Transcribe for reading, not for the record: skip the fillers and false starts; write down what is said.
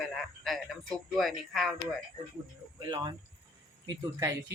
ละเออน้ำซุปด้วยมีข้าวด้วยอุ่นๆลูกไม่ร้อน มีตูดไก่อยู่ชิ้น